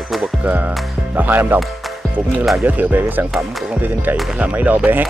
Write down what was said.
Khu vực đào hoa Lâm Đồng, cũng như là giới thiệu về cái sản phẩm của công ty Tin Cậy, đó là máy đo pH.